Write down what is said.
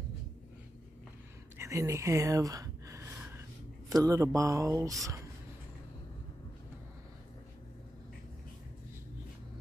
And then they have the little balls.